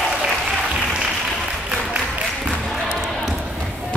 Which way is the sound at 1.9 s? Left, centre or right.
Right.